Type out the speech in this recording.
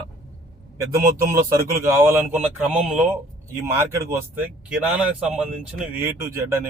పెద్ద మొత్తంలో సరుకులు కావాలనుకున్న క్రమంలో ఈ మార్కెట్కి వస్తే కిరాణాకు సంబంధించిన A to Z అనే.